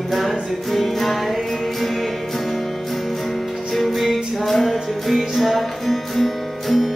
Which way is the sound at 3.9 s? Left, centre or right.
Centre.